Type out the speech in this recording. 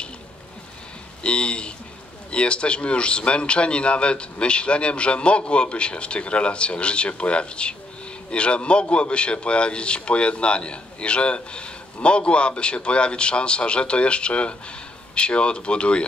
I jesteśmy już zmęczeni nawet myśleniem, że mogłoby się w tych relacjach życie pojawić. I że mogłoby się pojawić pojednanie. I że mogłaby się pojawić szansa, że to jeszcze się odbuduje.